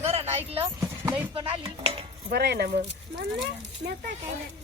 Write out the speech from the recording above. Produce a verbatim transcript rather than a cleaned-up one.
घरानं ऐकलं, लाईट पण आली. बरं आहे ना मग.